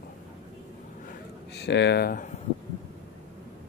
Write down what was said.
Saya.